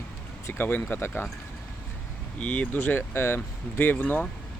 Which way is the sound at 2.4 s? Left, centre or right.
Left.